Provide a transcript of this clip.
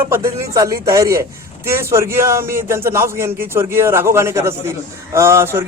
पद्धतीने चालली तयारी आहे. ते स्वर्गीय, मी त्यांचं नाव घेईन की स्वर्गीय राघव घाणेकर असतील, स्वर्गीय.